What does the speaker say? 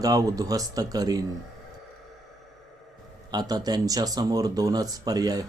गाव उद्ध्वस्त करीन. आता त्यांच्यासमोर दोनच पर्याय.